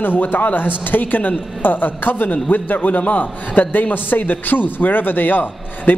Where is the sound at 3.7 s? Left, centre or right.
Left.